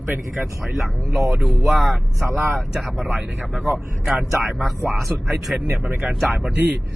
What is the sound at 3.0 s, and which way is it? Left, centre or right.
Speech, right.